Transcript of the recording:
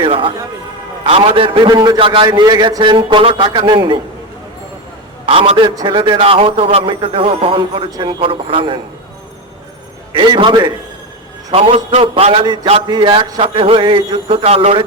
আমাদের বিভিন্ন জায়গায় নিয়ে গেছেন, কোনো টাকা নেননি। আমাদের ছেলেদের আহত বা মৃতদেহ বহন করেছেন, কোনো ভাড়া নেননি। এইভাবে সমস্ত বাঙালি জাতি একসাথে হয়ে এই যুদ্ধটা লড়ে।